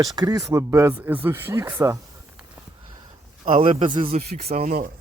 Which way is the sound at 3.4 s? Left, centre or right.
Right.